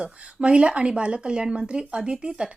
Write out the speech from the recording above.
महिला आणि बालकल्याण मंत्री अदिती.